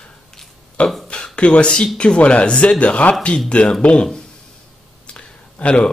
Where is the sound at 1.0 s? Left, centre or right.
Left.